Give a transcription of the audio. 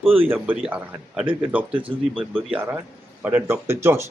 Yang beri arahan? Adakah doktor sendiri memberi arahan pada Dr. Josh?